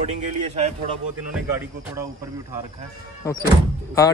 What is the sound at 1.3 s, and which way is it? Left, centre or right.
Speech, centre.